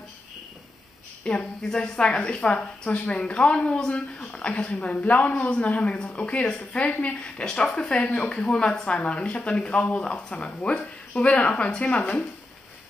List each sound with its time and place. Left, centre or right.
1.2 s a woman's voice: centre
1.6 s a woman's voice: centre; by 3.0 s left
3.3 s a woman's voice: centre
3.6 s speech: centre
3.9 s speech: centre
5.8 s a woman's voice: centre
6.2 s speech: centre
7.3 s a woman's voice: centre